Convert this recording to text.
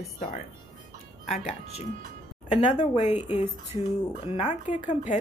Start. I got you. Another way is to not get competitive.